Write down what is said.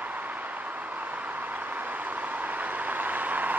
(no speech)